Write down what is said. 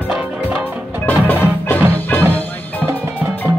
(no speech)